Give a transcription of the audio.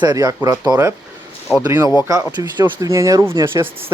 Serii akurat toreb od Rhinowalka. Oczywiście usztywnienie również jest z